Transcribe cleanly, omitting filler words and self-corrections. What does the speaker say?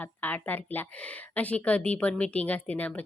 8 तारखेला अशी कधी पण मीटिंग असते ना.